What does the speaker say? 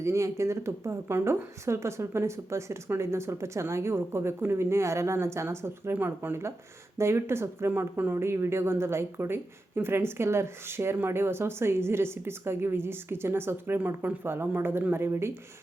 ಯಾಕೆಂದರೆ ತುಪ್ಪ ಹಾಕ್ಕೊಂಡು ಸ್ವಲ್ಪ ಸ್ವಲ್ಪನೇ ತುಪ್ಪ ಸೇರಿಸ್ಕೊಂಡು ಇದನ್ನ ಸ್ವಲ್ಪ ಚೆನ್ನಾಗಿ ಹುರ್ಕೋಬೇಕು. ನೀವು ಇನ್ನೂ ಯಾರೆಲ್ಲ ನನ್ನ ಚಾನಲ್ ಸಬ್ಸ್ಕ್ರೈಬ್ ಮಾಡ್ಕೊಂಡಿಲ್ಲ, ದಯವಿಟ್ಟು ಸಬ್ಸ್ಕ್ರೈಬ್ ಮಾಡ್ಕೊಂಡು ನೋಡಿ. ಈ ವಿಡಿಯೋಗೊಂದು ಲೈಕ್ ಕೊಡಿ, ನಿಮ್ಮ ಫ್ರೆಂಡ್ಸ್ಗೆಲ್ಲ ಶೇರ್ ಮಾಡಿ. ಹೊಸ ಹೊಸ ಈಸಿ ರೆಸಿಪೀಸ್ಗಾಗಿ ವಿಜೀಸ್ ಕಿಚನ್ನ ಸಬ್ಸ್ಕ್ರೈಬ್ ಮಾಡ್ಕೊಂಡು ಫಾಲೋ ಮಾಡೋದನ್ನು ಮರಿಬೇಡಿ.